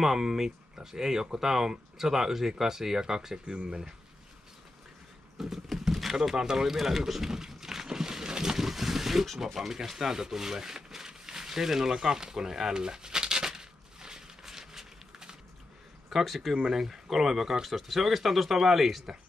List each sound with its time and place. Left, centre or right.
0.0 s speech: centre
5.4 s a sound: centre
16.1 s speech: centre